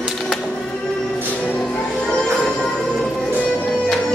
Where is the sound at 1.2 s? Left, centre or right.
Left.